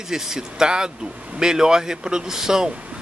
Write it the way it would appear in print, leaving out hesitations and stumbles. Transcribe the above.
Excitado, melhor a reprodução.